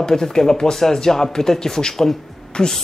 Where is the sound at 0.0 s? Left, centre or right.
Left.